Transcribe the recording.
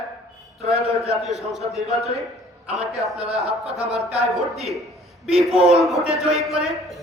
ত্রয়োদশ জাতীয় সংসদ নির্বাচনে আমাকে আপনারা হাত পাখা মার্কায় ভোট দিয়ে বিপুল ভোটে জয়ী করে।